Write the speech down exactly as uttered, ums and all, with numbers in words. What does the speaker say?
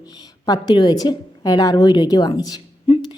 പത്ത് രൂപ വെച്ച് അയാൾ അറുപത് രൂപയ്ക്ക് വാങ്ങിച്ചു.